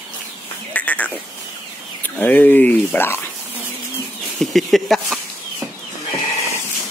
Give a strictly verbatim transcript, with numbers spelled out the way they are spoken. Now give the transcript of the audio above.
এই বড়া।